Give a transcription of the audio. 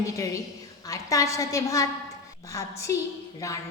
Mandatory, আর তার সাথে ভাত। ভাবছি রান্না।